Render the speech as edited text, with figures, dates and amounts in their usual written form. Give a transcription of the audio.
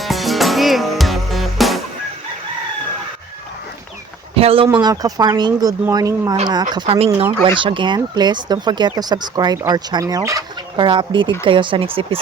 Sige. Hello mga ka-farming, good morning mga ka-farming, no? Once again, please don't forget to subscribe our channel para updated kayo sa next episode.